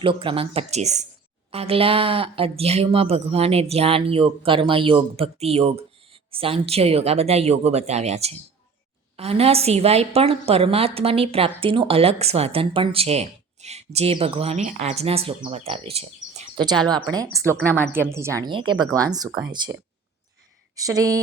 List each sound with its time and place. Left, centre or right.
0.0 s a woman's voice: centre
20.7 s speech: centre